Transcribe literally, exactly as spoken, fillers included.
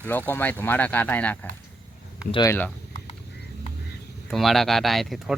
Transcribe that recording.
લોકોમાં ધુમાડા કાઢાઈ નાખે. જોઈ લો, ધુમાડા કાંટા અહીંથી થોડા.